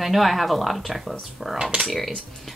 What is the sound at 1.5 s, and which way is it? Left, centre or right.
Speech, centre.